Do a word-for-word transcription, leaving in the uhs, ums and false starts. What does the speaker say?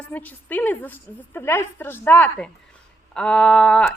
Частини зас- заставляють страждати. А,